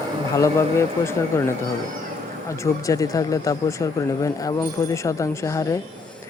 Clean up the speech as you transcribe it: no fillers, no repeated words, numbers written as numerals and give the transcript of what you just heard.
ভালোভাবে পরিষ্কার করে নিতে হবে। আর ঝোপঝাটি থাকলে তা পরিষ্কার করে নেবেন এবং প্রতি শতাংশে হারে।